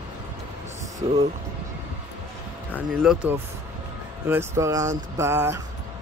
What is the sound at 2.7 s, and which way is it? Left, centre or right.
Speech, centre.